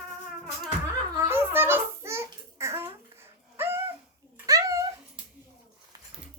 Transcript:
팬서비스.